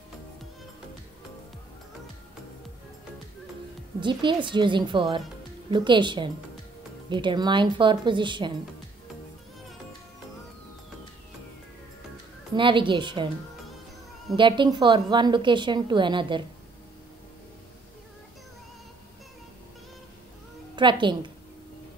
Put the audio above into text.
GPS using for location, determine for position. Navigation, getting from one location to another. Tracking.